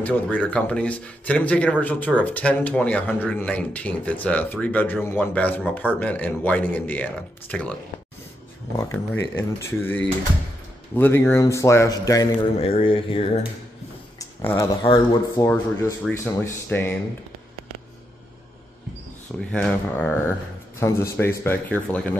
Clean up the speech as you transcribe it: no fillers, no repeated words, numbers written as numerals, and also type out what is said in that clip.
With Reader Companies. Today I'm taking a virtual tour of 1020 119th. It's a 3-bedroom, 1-bathroom apartment in Whiting, Indiana. Let's take a look. Walking right into the living room slash dining room area here. The hardwood floors were just recently stained. So we have our tons of space back here for like a